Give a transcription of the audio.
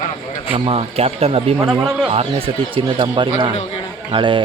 ನಮ್ಮ ಕ್ಯಾಪ್ಟನ್ ಅಭಿಮನ್ಯು ಆರನೇ ಸತಿ ಚಿನ್ನದ ಅಂಬಾರಿನ ನಾಳೆ.